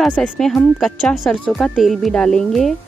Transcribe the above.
सा इसमें हम कच्चा सरसों का तेल भी डालेंगे।